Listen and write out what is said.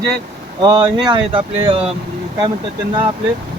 जे हे आहेत आपले, काय म्हणतात त्यांना आपले.